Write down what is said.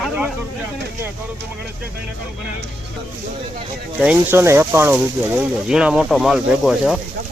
391 રૂપિયા જોઈ લો, ઝીણા મોટો માલ ભેગો છે.